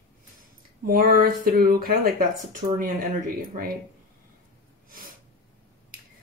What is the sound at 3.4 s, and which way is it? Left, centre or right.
Speech, right.